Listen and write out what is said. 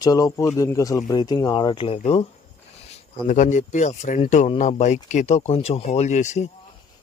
వచ్చేలోపు దీనికి అసలు బ్రీతింగ్ ఆడట్లేదు. అందుకని చెప్పి ఆ ఫ్రంట్ ఉన్న బైక్తో కొంచెం హోల్డ్ చేసి.